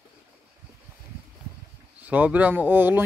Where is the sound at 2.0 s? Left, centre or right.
Centre.